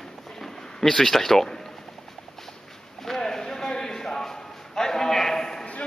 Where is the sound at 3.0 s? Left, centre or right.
Centre.